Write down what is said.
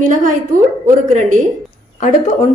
மிளகாய் தூள் 1 கரண்டி. அடுப்பை ஒன்